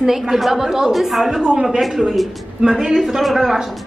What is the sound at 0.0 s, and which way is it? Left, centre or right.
A woman's voice, centre.